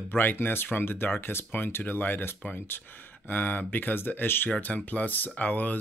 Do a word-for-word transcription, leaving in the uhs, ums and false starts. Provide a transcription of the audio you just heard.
Brightness from the darkest point to the lightest point, uh, because the H D R ten plus allows.